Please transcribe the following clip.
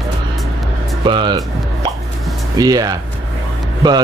But yeah. But.